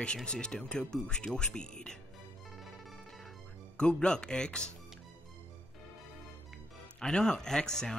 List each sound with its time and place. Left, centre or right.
0.0 s speech: centre
3.7 s speech: centre
7.0 s speech: centre